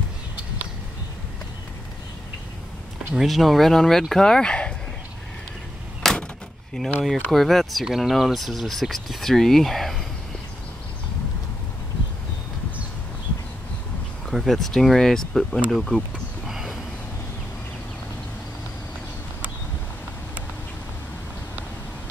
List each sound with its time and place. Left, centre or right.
3.2 s speech: centre
6.0 s door: centre
6.8 s speech: centre
14.2 s speech: centre
16.4 s a sound: centre